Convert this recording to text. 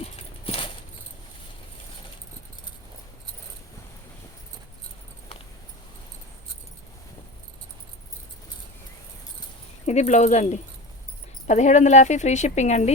ఇది బ్లౌజ్ అండి. 1750 free shipping అండి.